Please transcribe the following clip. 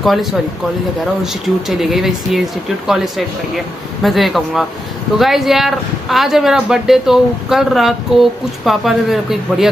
College, sorry college कह रहा हूँ, इंस्टीट्यूट चली गई भाई, CA institute college type का ही है, मैं तो ये कहूँगा। तो गाइज यार आज है मेरा बर्थडे, तो कल रात को कुछ पापा ने मेरे को एक बढ़िया।